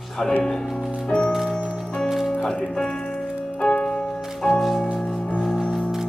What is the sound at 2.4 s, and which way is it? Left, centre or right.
Music, centre.